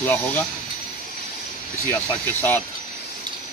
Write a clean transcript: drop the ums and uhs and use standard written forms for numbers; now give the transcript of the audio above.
पूरा होगा। इसी आशा के साथ।